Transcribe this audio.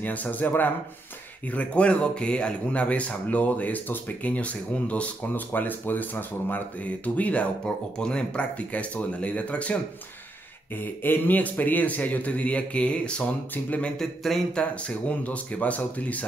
Enseñanzas de Abraham. Y recuerdo que alguna vez habló de estos pequeños segundos con los cuales puedes transformar tu vida o poner en práctica esto de la ley de atracción. En mi experiencia yo te diría que son simplemente 30 segundos que vas a utilizar.